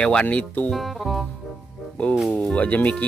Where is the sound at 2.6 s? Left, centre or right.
Left.